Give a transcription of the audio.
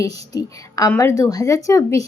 বৃষ্টি। আমার 2024।